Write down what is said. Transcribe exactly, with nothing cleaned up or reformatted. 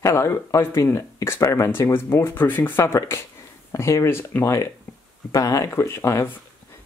Hello, I've been experimenting with waterproofing fabric, and here is my bag which I have